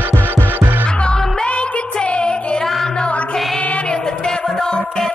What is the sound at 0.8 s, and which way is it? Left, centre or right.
Music, centre.